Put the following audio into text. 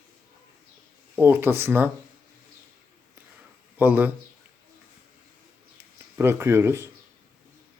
Ortasına balı bırakıyoruz.